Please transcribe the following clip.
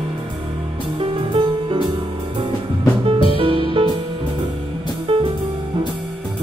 (no speech)